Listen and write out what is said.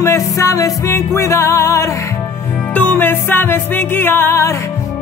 Me sabes bien cuidar, tú me sabes bien guiar.